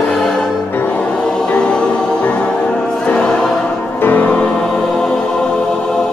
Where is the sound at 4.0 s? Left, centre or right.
Left.